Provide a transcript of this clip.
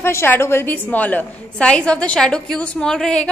Shadow will be smaller. Size of the shadow क्यों small रहेगा?